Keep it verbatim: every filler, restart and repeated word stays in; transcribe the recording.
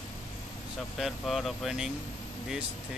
Software for opening these three.